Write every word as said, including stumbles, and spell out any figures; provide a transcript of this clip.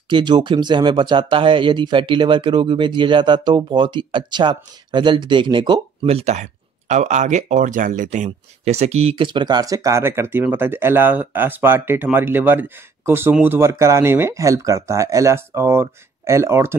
के जोखिम से हमें बचाता है। यदि फैटी लिवर के रोगी में दिया जाता है तो बहुत ही अच्छा रिजल्ट देखने को मिलता है। अब आगे और जान लेते हैं जैसे कि किस प्रकार से कार्य करती है। मैंने बताया एल एस्पार्टेट हमारी लिवर को स्मूथ वर्क कराने में हेल्प करता है। एल और एल।